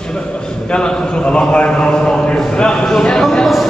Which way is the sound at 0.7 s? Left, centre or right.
Left.